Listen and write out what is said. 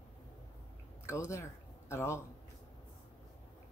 Go there at all.